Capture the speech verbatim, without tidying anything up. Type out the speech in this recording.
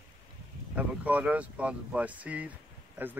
Avocados planted by seed. As the